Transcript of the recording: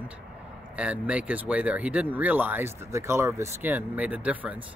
and make his way there. He didn't realize that the color of his skin made a difference.